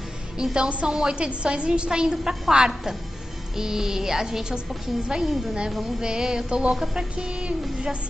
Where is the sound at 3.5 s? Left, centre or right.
Centre.